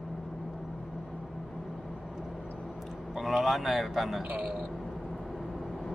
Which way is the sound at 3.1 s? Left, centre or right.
Centre.